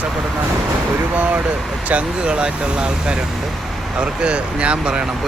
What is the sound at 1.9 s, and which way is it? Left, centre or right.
Speech, right.